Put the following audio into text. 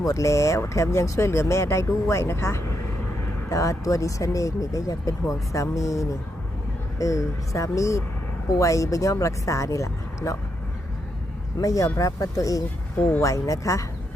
หมดแล้ว แถมยังช่วยเหลือแม่ได้ด้วยนะคะ แต่ว่าตัวดิฉันเองนี่ก็ยังเป็นห่วงสามีนี่ เออสามีป่วยไม่ยอมรักษานี่แหละเนาะ ไม่ยอมรับว่าตัวเองป่วยนะคะ